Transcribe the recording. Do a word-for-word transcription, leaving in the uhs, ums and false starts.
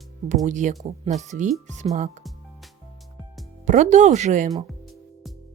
Будь-яку на свій смак. Продовжуємо.